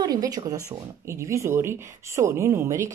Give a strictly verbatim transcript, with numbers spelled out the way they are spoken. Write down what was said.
Invece cosa sono? I divisori sono i numeri